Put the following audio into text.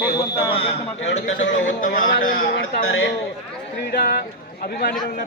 ಉತ್ತಮ, ಎರಡು ತಂಡಗಳು ಉತ್ತಮ ಆಟ ಆಡುತ್ತಾರೆ. ಕ್ರೀಡಾ ಅಭಿಮಾನಿಗಳನ್ನ.